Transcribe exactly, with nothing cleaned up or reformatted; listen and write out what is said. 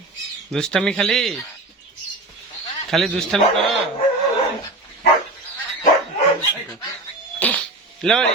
দুষ্টামি খালি খালি দুষ্টামি করো। লরি।